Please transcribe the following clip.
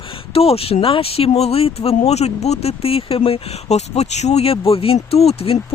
Тож наші молитви можуть бути тихими. Господь чує, бо Він тут, Він.